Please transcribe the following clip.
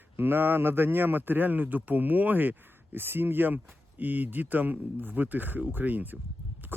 На надання матеріальної допомоги сім'ям і дітям вбитих українців.